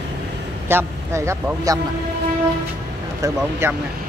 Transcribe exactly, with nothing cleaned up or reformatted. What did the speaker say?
Trăm, đây gấp bộ trăm nè, thử bộ trăm nha.